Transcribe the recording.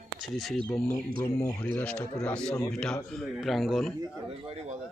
শ্রী শ্রী ব্রহ্ম হরিদাস ঠাকুরের আশ্রম ভিটা প্রাঙ্গণ।